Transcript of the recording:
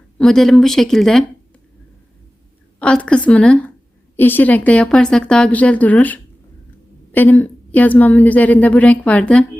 Modelim bu şekilde. Alt kısmını yeşil renkle yaparsak daha güzel durur. Benim yazmamın üzerinde bu renk vardı.